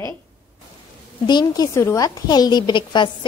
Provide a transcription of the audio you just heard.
दिन की शुरुआत हेल्दी ब्रेकफास्ट से।